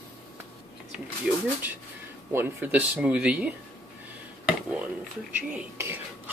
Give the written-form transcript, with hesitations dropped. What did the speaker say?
Some yogurt. One for the smoothie. One for Jake.